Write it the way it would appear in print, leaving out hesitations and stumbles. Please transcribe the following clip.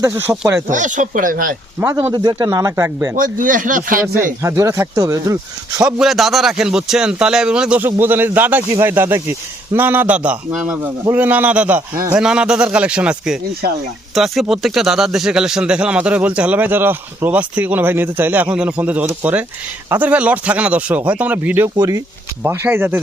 দেশে সব করাই তো। হ্যাঁ, সব করাই ভাই। মাঝে মধ্যে দু একটা নানাক রাখবেন। ওই দুই একটা থাকবে। হ্যাঁ, দুটা থাকতে হবে। সবগুলো দাদা রাখেন, বুঝছেন? তাহলে অনেক দর্শক বোঝেন এই দাদা কি ভাই, দাদা কি, না না দাদা। না না দাদা। বলবে না না দাদা। ভাই, নানা দাদার কালেকশন আজকে। ইনশাআল্লাহ। তো আজকে প্রত্যেকটা দাদার দেশের কালেকশন দেখালাম। আতর ভাই বলছে, হ্যালো ভাই, যারা প্রবাস থেকে কোনো ভাই নিতে চাইলে এখন যেন ফোন দিয়ে যোগাযোগ করে। আতর ভাই, লট থাকে না দর্শক, হয়তো আমরা ভিডিও করি বাসায় যাতে।